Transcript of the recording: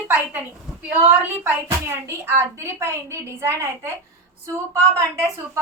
Paithani, purely Paithani అండి. అదిరిపోయింది design అయితే, సూపర్ అంటే సూపర్.